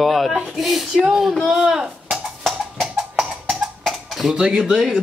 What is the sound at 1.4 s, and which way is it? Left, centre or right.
Chop, centre.